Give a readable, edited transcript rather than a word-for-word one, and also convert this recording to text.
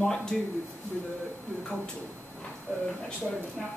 Might do with a CogTool experiment. Now,